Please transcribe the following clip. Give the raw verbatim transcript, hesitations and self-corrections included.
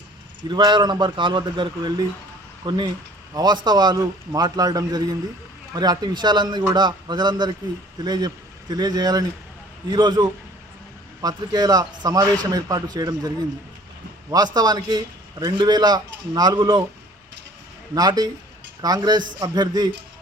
ఇరవై ఆరో నంబర్ కాలువ దగ్గరకు వెళ్ళి కొన్ని అవాస్తవాలు మాట్లాడడం జరిగింది. మరి అట్టి విషయాలన్నీ కూడా ప్రజలందరికీ తెలియజే తెలియజేయాలని ఈరోజు పత్రికేయుల సమావేశం ఏర్పాటు చేయడం జరిగింది. వాస్తవానికి రెండు వేల నాలుగులో నాటి కాంగ్రెస్ అభ్యర్థి.